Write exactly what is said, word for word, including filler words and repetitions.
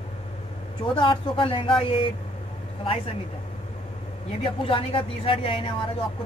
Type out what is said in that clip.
चौदह आठ सौ का लहंगा ये सिलाई समेत है। ये भी अपू जानी का तीसरा डिजाइन है हमारा जो आपको।